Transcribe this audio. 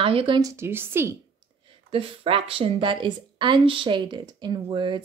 Now you're going to do C. The fraction that is unshaded in words